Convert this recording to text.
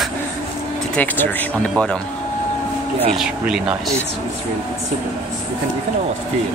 The textures on the bottom feels really nice. It's super nice. You can almost feel.